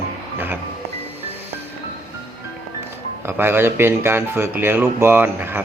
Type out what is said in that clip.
นะครับ ต่อไปก็จะเป็นการฝึกเลี้ยงลูกบอลนะครับ